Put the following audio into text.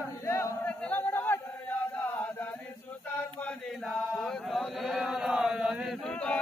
दादानी Sutar.